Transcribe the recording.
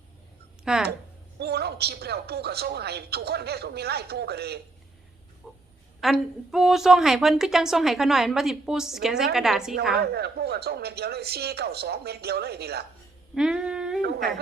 ค่ะ ปู่ลงคลิปแล้ว ปู่ก็ส่งให้ทุกคนเด้ ซุมมีไลน์ปู่ก็เลย อันปู่ส่งให้เพิ่นคือจั่งส่งให้ข้าน้อย แม่นบ่ ที่ปู่เขียนใส่กระดาษสีขาว เออ ปู่ก็ส่งเม็ดเดียวเลย 492 เม็ดเดียวเลยนี่ล่ะ ค่ะ